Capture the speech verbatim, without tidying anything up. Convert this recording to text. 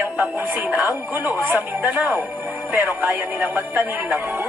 Tapusin ang gulo sa Mindanao, pero kaya nilang magtanim ng